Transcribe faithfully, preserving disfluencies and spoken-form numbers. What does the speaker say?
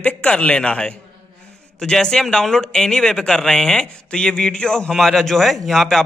पे कर लेना है। तो जैसे हम download any way पे कर रहे हैं तो ये वीडियो हमारा जो है यहाँ पे आप।